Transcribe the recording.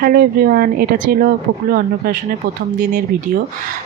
Hello everyone, এটা ছিল পকলু অন্নপ্রাশনের প্রথম দিনের ভিডিও।